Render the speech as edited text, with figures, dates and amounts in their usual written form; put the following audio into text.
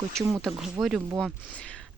Чому так говорю? Бо